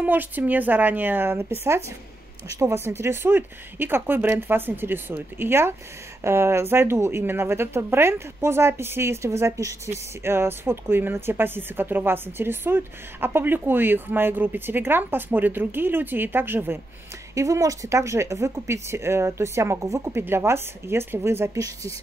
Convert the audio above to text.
Можете мне заранее написать, что вас интересует и какой бренд вас интересует. И я зайду именно в этот бренд по записи, если вы запишетесь, сфоткаю именно те позиции, которые вас интересуют, опубликую их в моей группе Telegram, посмотрят другие люди и также вы. И вы можете также выкупить, то есть я могу выкупить для вас, если вы запишетесь.